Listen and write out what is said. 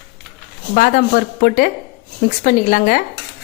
பாதாம் பருப்பு போட்டு மிக்ஸ் பண்ணிக்கலாங்க.